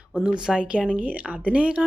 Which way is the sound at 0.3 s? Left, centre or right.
Right.